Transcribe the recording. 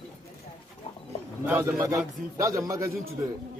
That's the magazine to the.